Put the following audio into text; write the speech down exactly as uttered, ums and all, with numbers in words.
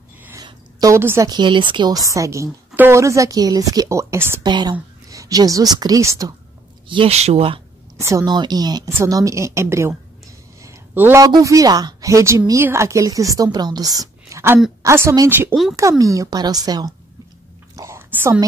Todos aqueles que o seguem, todos aqueles que o esperam. Jesus Cristo, Yeshua, seu nome em, seu nome em hebreu, logo virá redimir aqueles que estão prontos. Há, há somente um caminho para o céu. Somente.